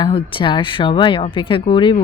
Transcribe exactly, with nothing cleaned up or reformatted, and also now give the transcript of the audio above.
হচ্ছে, আর সবাই অপেক্ষা করে।